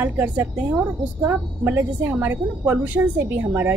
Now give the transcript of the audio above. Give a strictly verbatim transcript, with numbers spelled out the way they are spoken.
कर सकते हैं और उसका मतलब जैसे हमारे को ना पॉल्यूशन से भी हमारा।